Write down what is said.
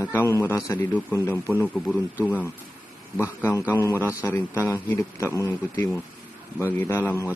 Kamu merasa didukung dan penuh keberuntungan, bahkan kamu merasa rintangan hidup tak mengikutimu. Bagi dalam.